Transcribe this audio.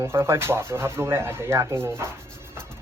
ค่อยๆปอกดูครับ ลูกแรกอาจจะยากนิดนึง